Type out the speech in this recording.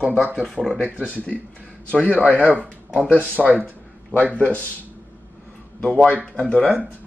Conductor for electricity. So here I have on this side like this the white and the red.